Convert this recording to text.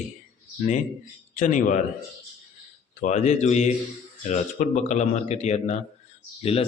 ને શનિવાર. તો આજે જોઈએ રાજકોટ બકાલા માર્કેટ યાર્ડના લીલા.